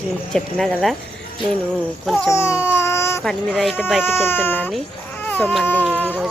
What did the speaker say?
చెప్పినా కదా, నేను కొంచెం పని మీద అయితే బయటికి వెళ్తున్నాను. సో మళ్ళీ ఈరోజు.